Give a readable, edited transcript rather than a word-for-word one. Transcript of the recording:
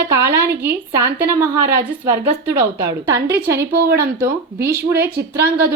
కాలానికి శాంతన మహారాజు స్వర్గస్థుడవుతాడు. తండ్రి చనిపోవడంతో భీష్ముడే చిత్రాంగదుడు.